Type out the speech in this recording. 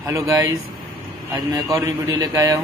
Hello guys, आज मैं एक और न्यू वीडियो लेकर आया हूँ।